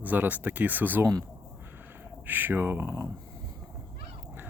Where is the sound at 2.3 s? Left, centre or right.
Right.